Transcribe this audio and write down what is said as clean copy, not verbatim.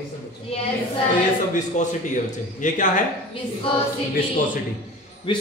Yes sir. तो ये सब विस्कोसिटी है बच्चे। ये क्या है? विस्कोसिटी। विस्कोसिटी।